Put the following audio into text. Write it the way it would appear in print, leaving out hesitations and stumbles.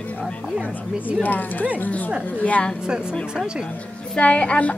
I'm here, I meet you. Yeah. It's great, isn't it? Yeah. So it's so exciting. So